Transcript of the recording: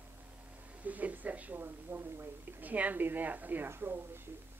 Becoming sexual and womanly. It can be that, a yeah. Control issue.